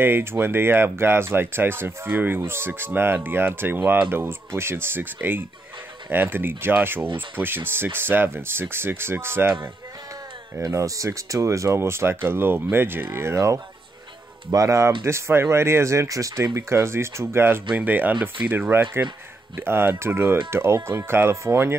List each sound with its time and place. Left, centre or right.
0.0 s speech: right
10.6 s speech: right
17.7 s speech: right